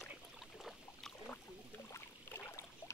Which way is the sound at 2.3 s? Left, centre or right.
Left.